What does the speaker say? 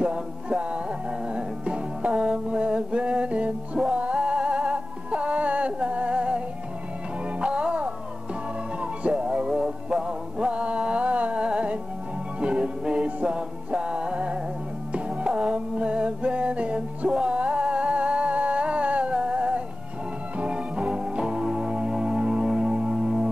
Some time. I'm living in twilight. Oh, telephone line, give me some time. I'm living in twilight.